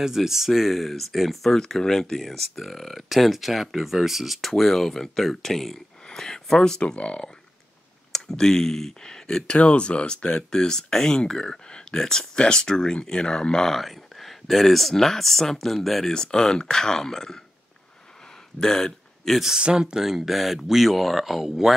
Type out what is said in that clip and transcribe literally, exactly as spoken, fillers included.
As it says in First Corinthians, the tenth chapter, verses twelve and thirteen. First of all, the it tells us that this anger that's festering in our mind, that it's not something that is uncommon, that it's something that we are aware.